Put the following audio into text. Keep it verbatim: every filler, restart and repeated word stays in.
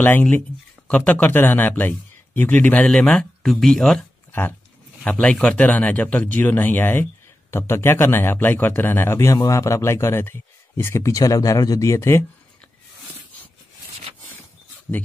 Applying कब तक करते रहना है apply, Euclid divisor lemma to B और are apply करते रहना है जब तक जीरो नहीं आए तब तक क्या करना है, अप्लाई करते रहना है। अभी हम वहां पर अप्लाई कर रहे थे, इसके पीछे वाला उदाहरण जो दिए थे। देखिए।